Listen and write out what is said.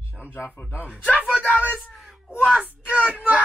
I'm Jafro Damas. Jafro Damas, what's good, man?